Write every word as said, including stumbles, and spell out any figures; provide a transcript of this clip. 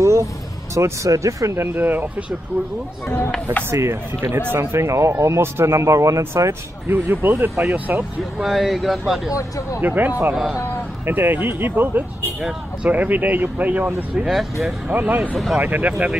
So it's uh, different than the official pool rules. Let's see if you can hit something. Oh, almost the number one inside. You you build it by yourself? He's my grandfather. Your grandfather. And uh, he, he built it? Yes. So every day you play here on the street? Yes, yes. Oh, nice. Oh, I can definitely.